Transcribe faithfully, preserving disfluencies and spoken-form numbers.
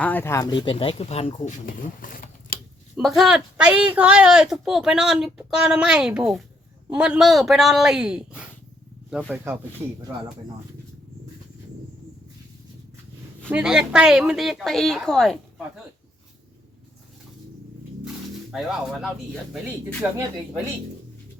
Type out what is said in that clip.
อ้าวไอ้ถามลีเป็นได้คือพันคุมันนี่ บักเทิดตีคอยเอ้ยทุกผู้ไปนอนอยู่ก้อนไม้ผู้มืดมือไปนอนหลี เราไปเข้าไปขี่ไปว่าเราไปนอน มีแต่อยากเตะมีแต่อยากตีคอย ขอโทษไปว่าว่าเล่าดีไปรี่จะเชื่อเมียตัวเองไปรี่